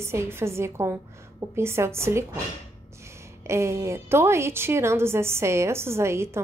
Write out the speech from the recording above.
Esse aí fazer com o pincel de silicone. Tô aí tirando os excessos aí.